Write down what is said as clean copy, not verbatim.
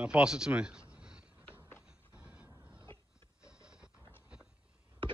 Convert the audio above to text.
Now pass it to me.